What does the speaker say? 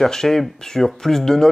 Chercher sur plus de notes.